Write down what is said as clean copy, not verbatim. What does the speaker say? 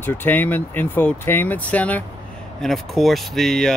Infotainment center, and of course the